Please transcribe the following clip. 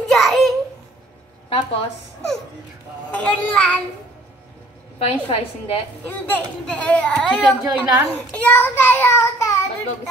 Joy. Tapos? Ayun man. French fries, hindi? Hindi, hindi. Chicken Joy lang? Ayoko na, ayoko na. Ba't ba?